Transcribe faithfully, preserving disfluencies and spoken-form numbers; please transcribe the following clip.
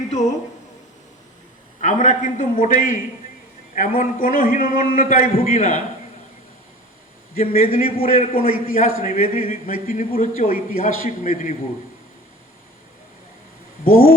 কিন্তু আমরা কিন্তু মোটেই এমন কোনো হীনমন্যতায় ভুগি না যে মেদিনীপুরের কোনো ইতিহাস নেই। মেদিনীপুর হচ্ছে ঐতিহাসিক মেদিনীপুর। বহু।